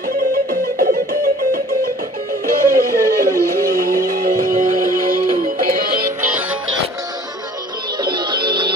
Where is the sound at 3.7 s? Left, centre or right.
Right.